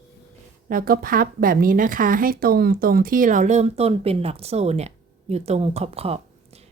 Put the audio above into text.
แล้วก็พับแบบนี้นะคะ ให้ตรงที่เราเริ่มต้นเป็นหลักโซ่เนี่ย อยู่ตรงขอบขอบ